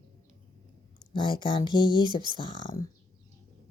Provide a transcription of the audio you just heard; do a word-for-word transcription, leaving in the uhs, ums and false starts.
รายการที่ยี่สิบสาม